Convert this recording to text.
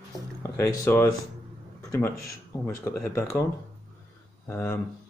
Okay, so I've pretty much almost got the head back on.